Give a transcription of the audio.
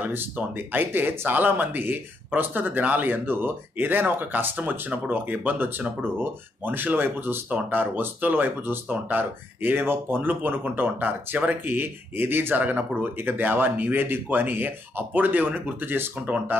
సెలవిస్తోంది. అయితే చాలామంది ప్రస్తుత దినాల యందు ఏదైనా ఒక కష్టం వచ్చినప్పుడు, ఒక ఇబ్బంది వచ్చినప్పుడు మనుషుల వైపు చూస్తూ ఉంటారు, వస్తువుల వైపు చూస్తూ ఉంటారు, ఏవేవో పనులు పూనుకుంటూ ఉంటారు. చివరికి ఏదీ జరగనప్పుడు ఇక దేవా నీవే దిక్కు అని అప్పుడు దేవుని గుర్తు చేసుకుంటూ ఉంటారు.